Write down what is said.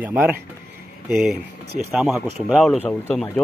Llamar, si estábamos acostumbrados los adultos mayores.